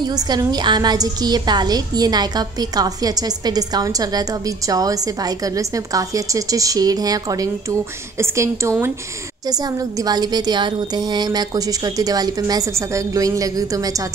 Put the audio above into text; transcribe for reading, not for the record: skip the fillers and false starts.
Use करूँगी आई magic की ये पैलेट। ये नायका पे काफ़ी अच्छा इस पर डिस्काउंट चल रहा है, तो अभी जाओ इसे बाय कर लो। इसमें काफ़ी अच्छे अच्छे शेड हैं according to skin tone. जैसे हम लोग दिवाली पे तैयार होते हैं, मैं कोशिश करती हूँ दिवाली पे मैं सबसे ज़्यादा ग्लोइंग लगूँ, तो मैं चाहती